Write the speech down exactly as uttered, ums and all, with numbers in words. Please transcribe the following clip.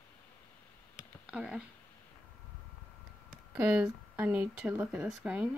Okay. 'Cause I need to look at the screen.